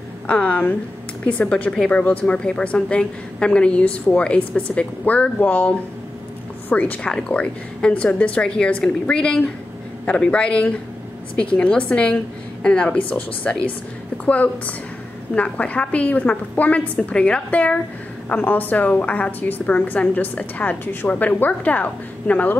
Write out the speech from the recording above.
Piece of butcher paper, bulletin board paper or something that I'm going to use for a specific word wall for each category. And so this right here is going to be reading, that'll be writing, speaking and listening, and then that'll be social studies. The quote, I'm not quite happy with my performance and putting it up there. Also, I had to use the broom because I'm just a tad too short, but it worked out. You know, my little